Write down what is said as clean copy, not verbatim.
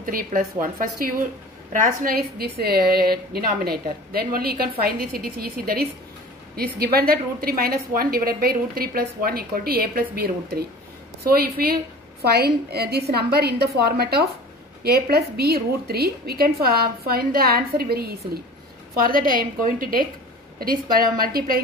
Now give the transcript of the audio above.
3 plus 1. First you rationalize this denominator, then only you can find this. It is easy. That is given that root 3 minus 1 divided by root 3 plus 1 equal to a plus b root 3. So if you find this number in the format of a plus b root 3, we can find the answer very easily. For that I am going to take, that is by multiplying.